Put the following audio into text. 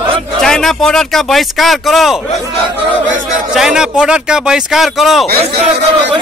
China product का बहिष्कार करो, चाइना प्रोडक्ट का बहिष्कार करो।